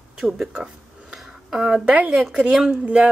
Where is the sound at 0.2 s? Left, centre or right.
Centre.